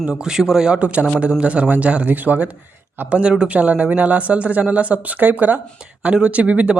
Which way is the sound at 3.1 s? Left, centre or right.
Right.